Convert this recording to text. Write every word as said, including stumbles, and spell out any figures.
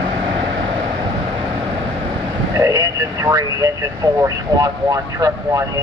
Engine three, Engine four, Squad one, Truck one.